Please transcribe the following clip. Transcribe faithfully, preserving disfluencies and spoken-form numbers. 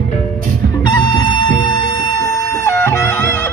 (no speech)